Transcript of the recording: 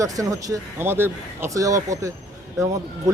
Accident হচ্ছে আমাদের আসা যাওয়ার পথে। আমার।